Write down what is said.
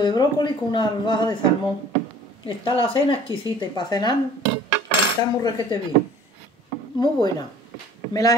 De brócoli con una rodaja de salmón. Está la cena exquisita y para cenar está muy requete bien. Muy buena. Me la